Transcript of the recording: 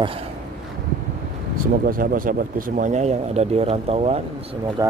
Semoga sahabat-sahabatku semuanya yang ada di rantauan semoga